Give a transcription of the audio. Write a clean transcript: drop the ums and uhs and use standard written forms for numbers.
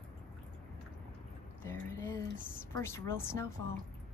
There it is. First real snowfall.